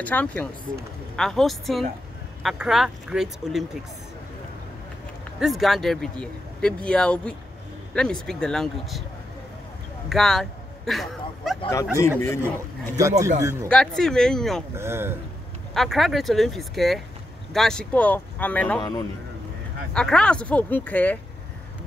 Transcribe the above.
Champions are hosting Accra Great Olympics. This Ga Derby deɛ, da biara obi, let me speak the language. Ga. Ga team enyɔ. Ga team enyɔ. Ga team enyɔ. Accra Great Olympics kɛɛ Ga shikpɔŋ amɛnɔ. Amɛnɔ ni. Accra Hearts of Oak hu kɛɛ.